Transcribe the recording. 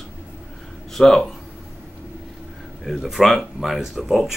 So, here's the front minus the vulture.